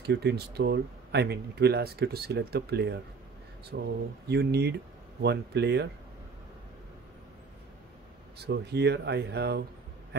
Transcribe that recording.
You to install, I mean it will ask you to select the player. So you need one player. So here I have